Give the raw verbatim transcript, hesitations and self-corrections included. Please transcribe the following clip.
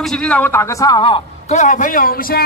不起，里长，我打个岔哈，各位好朋友，我们现在。